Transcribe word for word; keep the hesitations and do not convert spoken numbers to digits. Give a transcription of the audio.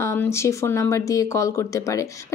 সেই phone number দিয়ে call করতে পারে।